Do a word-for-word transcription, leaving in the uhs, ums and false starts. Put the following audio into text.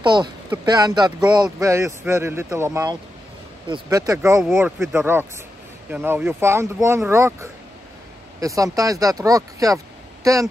To pan that gold where is very little amount. It's better go work with the rocks. You know, you found one rock, and sometimes that rock have ten.